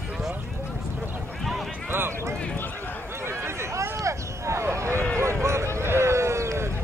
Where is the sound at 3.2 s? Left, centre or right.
Right.